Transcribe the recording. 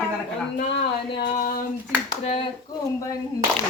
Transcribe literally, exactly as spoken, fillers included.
ഒന്നാനാം ചിത്രക്കുമ്പൻ.